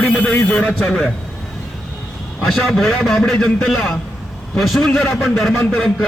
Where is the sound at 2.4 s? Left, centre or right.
Centre.